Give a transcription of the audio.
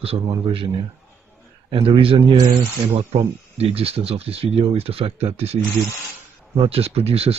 On one version, yeah. And the reason here and what prompted the existence of this video is the fact that this engine not just produces